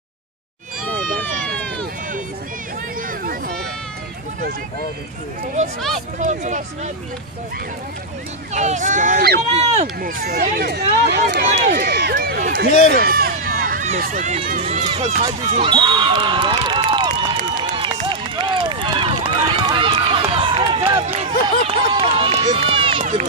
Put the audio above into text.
No, that's not right. You're not gonna So what color would our sky be? Sky would be most likely. Get it! Most likely green because hydrogen atoms are in water, not in glass. If